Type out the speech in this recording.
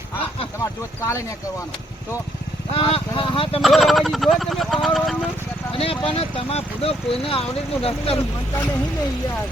હા, તમારે જોત કાલે ને કરવાનો તો. હા, તમે જો રવાજી, જો તમે પાવર અમને. અને પણ તમારા ભૂડો કોઈને આવડે રસ્તા માનતા નહીં ને યાર.